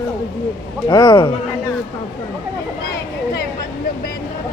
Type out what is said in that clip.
Ah. Hindi, kasi pag nagbenta.